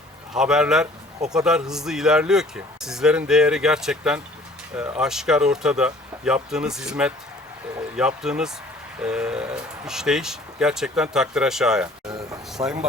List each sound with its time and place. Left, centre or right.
0.3 s speech: centre
12.0 s a sound: centre
12.6 s speech: centre